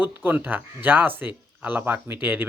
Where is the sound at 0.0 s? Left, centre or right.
Right.